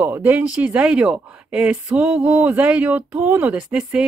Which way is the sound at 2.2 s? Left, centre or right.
Right.